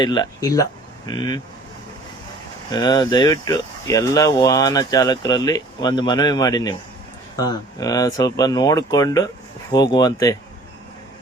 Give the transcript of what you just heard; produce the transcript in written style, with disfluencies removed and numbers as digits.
ಇಲ್ಲ. ಇಲ್ಲ. ದಯವಿಟ್ಟು ಎಲ್ಲ ವಾಹನ ಚಾಲಕರಲ್ಲಿ ಒಂದು ಮನವಿ ಮಾಡಿ ನೀವು. ಸ್ವಲ್ಪ ನೋಡಿಕೊಂಡು ಹೋಗುವಂತೆ.